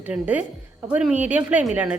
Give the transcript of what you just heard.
അപ്പോൾ ഒരു മീഡിയം ഫ്ലെയിമിലാണ്.